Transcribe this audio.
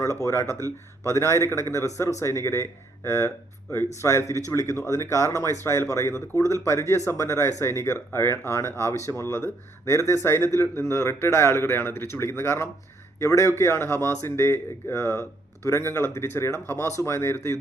പോരാട്ടത്തിൽ പതിനായിരക്കണക്കിന് റിസർവ് സൈനികരെ ഇസ്രായേൽ തിരിച്ചു വിളിക്കുന്നു. അതിന് കാരണമായി ഇസ്രായേൽ പറയുന്നത് കൂടുതൽ പരിചയസമ്പന്നരായ സൈനികർ ആണ് ആവശ്യമുള്ളത്. നേരത്തെ സൈന്യത്തിൽ നിന്ന് റിട്ടയർഡായ ആളുകളെയാണ് തിരിച്ചു വിളിക്കുന്നത്. കാരണം എവിടെയൊക്കെയാണ് ഹമാസിന്റെ തുരങ്കങ്ങൾ തിരിച്ചറിയണം. ഹമാസുമായി നേരത്തെ.